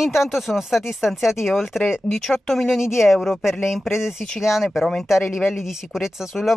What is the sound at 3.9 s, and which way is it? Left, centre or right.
Speech, centre.